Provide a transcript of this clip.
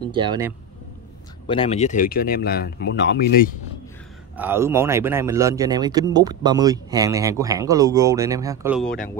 Xin chào anh em. Bữa nay mình giới thiệu cho anh em là mẫu nỏ mini. Ở mẫu này bữa nay mình lên cho anh em cái kính 4x30. Hàng này hàng của hãng có logo này anh em ha, có logo đàng.